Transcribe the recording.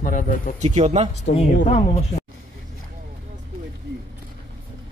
Снаряда это. Тільки одна? Ні, там машина.